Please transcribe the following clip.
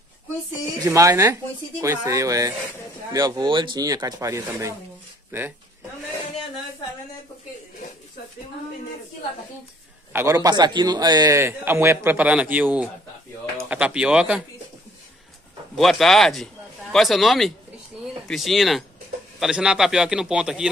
Conheci. Demais, né? Conheci demais. Conheceu, é. Meu avô, ele tinha casa de farinha também, né? Não, não é não, falando é porque só tem uma peneira. Aqui lá tá quente. Agora eu vou passar aqui, a mulher preparando aqui a tapioca. Boa tarde. Boa tarde. Qual é seu nome? Cristina. Cristina. Tá deixando a tapioca aqui no ponto aqui, né?